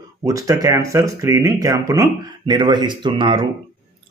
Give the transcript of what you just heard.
ఉచిత cancer screening క్యాంపును నిర్వహిస్తున్నారు.